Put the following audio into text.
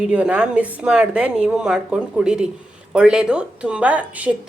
ವಿಡಿಯೋನ ಮಿಸ್ ಮಾಡದೆ ನೀವು ಮಾಡ್ಕೊಂಡು ಕುಡೀರಿ, ಒಳ್ಳೆಯದು, ತುಂಬ ಶಕ್ತಿ.